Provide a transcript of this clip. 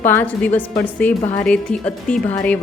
5 દિવસ પડશે ભારેથી અતિ ભારે.